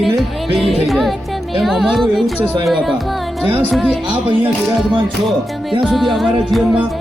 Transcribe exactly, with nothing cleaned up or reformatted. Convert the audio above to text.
ભેગી થઈ જાય. એમ અમારું એવું જ છે સ્વામી બાપા, જ્યાં સુધી આપ અહીંયા વિરાજમાન છો ત્યાં સુધી અમારા જીવનમાં.